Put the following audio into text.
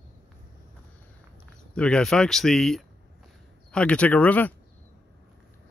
There we go, folks, the Hokitika River.